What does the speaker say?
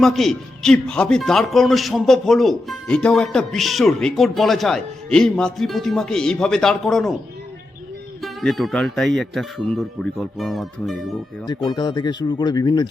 প্রতিমাকে কিভাবে দাঁড় করানো সম্ভব হলো, এটাও একটা বিশ্ব রেকর্ড বলা যায়। এই মাতৃ প্রতিমাকে এইভাবে দাঁড় করানো। যে টোটালটাই একটা সুন্দর পরিকল্পনার মাধ্যমে এগোবো। যে কলকাতা থেকে শুরু করে বিভিন্ন।